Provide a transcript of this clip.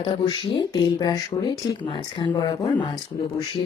বসিয়ে তেল ব্রাশ করে ঠিক মাঝখান বরাবর মাছগুলো বসিয়ে।